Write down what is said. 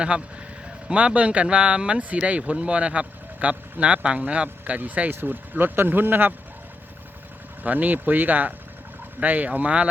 นะครับ มาเบิ่งกันว่ามันสิได้ผลบ่นะครับ กับนาปังนะครับกะสิใช้สูตรลดต้นทุนนะครับ ตอนนี้ปุ๋ยก็ได้เอามาแล้ว